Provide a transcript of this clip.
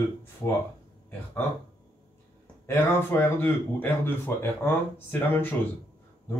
Fois R1. R1 fois R2 ou R2 fois R1, c'est la même chose. Donc